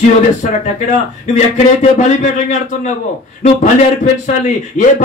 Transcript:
ఆశీర్వదిస్తాడట. ఎక్కడ నువ్వు ఎక్కడైతే బలిపీఠం కడుతున్నావో నువ్వు బలి అర్పించాలి. ఏ